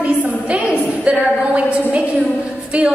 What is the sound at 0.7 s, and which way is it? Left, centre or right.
A woman's voice, right.